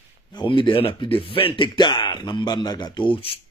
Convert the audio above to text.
Nakomi deya na plus de 20 hectares na Mbandaka. To.